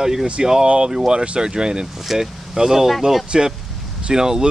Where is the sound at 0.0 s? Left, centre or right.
Centre.